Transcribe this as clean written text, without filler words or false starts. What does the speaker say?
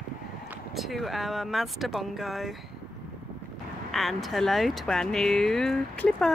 To our Mazda Bongo. And hello to our new Clipper.